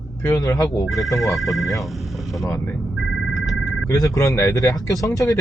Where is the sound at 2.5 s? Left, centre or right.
Left.